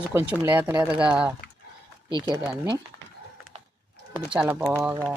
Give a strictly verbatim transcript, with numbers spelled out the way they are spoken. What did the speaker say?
కొంచెం లేత లేతగా పీకేదాన్ని. ఇప్పుడు చాలా బాగా.